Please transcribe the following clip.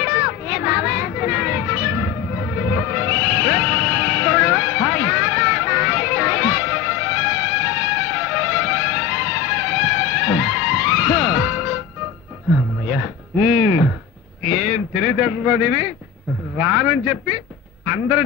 Hi. అమ్మయ్యా. ఏం తెలివితేటలు నీవి, రానని చెప్పి అందరి.